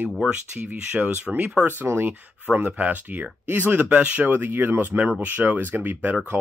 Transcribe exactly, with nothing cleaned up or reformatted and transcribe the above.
Worst T V shows for me personally from the past year. Easily the best show of the year, the most memorable show is gonna be Better Call